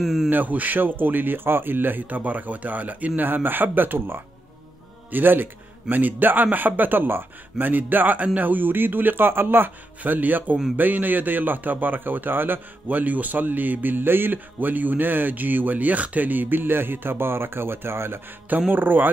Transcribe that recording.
إنه الشوق للقاء الله تبارك وتعالى، إنها محبة الله. لذلك من ادعى محبة الله، من ادعى أنه يريد لقاء الله، فليقم بين يدي الله تبارك وتعالى وليصلي بالليل وليناجي وليختلي بالله تبارك وتعالى. تمر.